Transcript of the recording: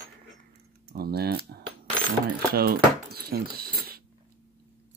on that. Alright, so since